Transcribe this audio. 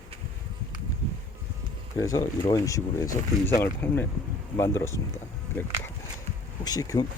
그래서 이런 식으로 해서 금이상을 만들었습니다. 혹시